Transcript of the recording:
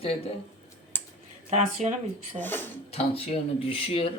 Dedi. Tansiyonu mu yükseldi? Tansiyonu düşüyor.